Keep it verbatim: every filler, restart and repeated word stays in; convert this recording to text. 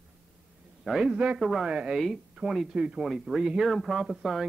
Now in Zechariah eight, twenty-two, twenty-three, you hear him prophesying.